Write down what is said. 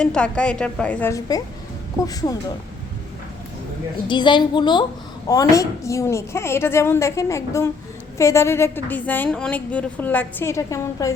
টাকা এটার প্রাইস আসবে। খুব সুন্দর ডিজাইনগুলো, অনেক ইউনিক। হ্যাঁ, এটা যেমন দেখেন একদম ফেদারের একটা ডিজাইন, অনেক বিউটিফুল লাগছে। এটা কেমন প্রাইস?